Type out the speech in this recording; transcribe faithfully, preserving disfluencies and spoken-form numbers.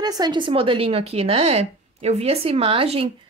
Interessante esse modelinho aqui, né? Eu vi essa imagem.